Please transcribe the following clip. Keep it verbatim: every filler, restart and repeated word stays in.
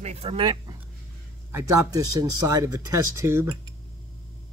Me for a minute. I dropped this inside of a test tube.